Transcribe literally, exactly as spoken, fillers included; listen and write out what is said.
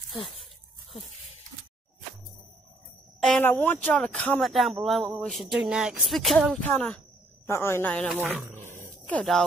And I want y'all to comment down below what we should do next, because I'm kind of not really know no more. Go, dog.